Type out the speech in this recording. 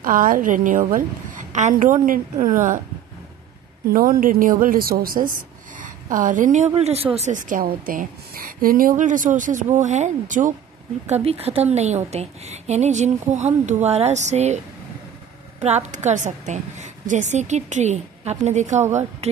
Are renewable and non renewable resources. Renewable resources क्या होते हैं? रिन्यूएबल रिसोर्सेज वो हैं जो कभी ख़त्म नहीं होते, यानी जिनको हम दोबारा से प्राप्त कर सकते हैं। जैसे कि ट्री, आपने देखा होगा।